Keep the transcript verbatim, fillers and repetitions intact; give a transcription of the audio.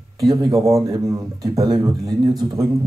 Gieriger waren, eben die Bälle über die Linie zu drücken.